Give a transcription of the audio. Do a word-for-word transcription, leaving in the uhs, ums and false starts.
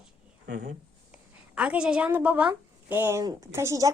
Hı hı. Arkadaşlar şu anda babam e, taşıyacak.